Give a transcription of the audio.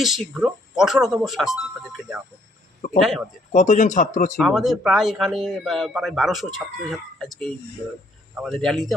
শীঘ্র কঠোরতম শাস্তি তাদেরকে দেওয়া হোক, এটাই আমাদের। কতজন ছাত্র ছিল? আমাদের প্রায় এখানে প্রায় 1200 ছাত্রছাত্রী আজকে এই আমাদের র্যালিতে।